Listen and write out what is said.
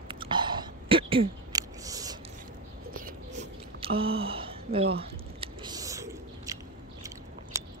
아, 매워.